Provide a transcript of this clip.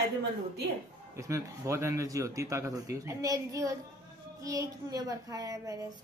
फायदेमंद होती है। इसमें बहुत एनर्जी होती है, ताकत होती है इसमें। एनर्जी होती है, कितने बार खाया है मैंने।